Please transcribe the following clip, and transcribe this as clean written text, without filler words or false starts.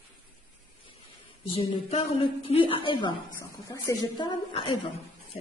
Je ne parle plus à Eva. Son contraire, c'est je parle à Eva.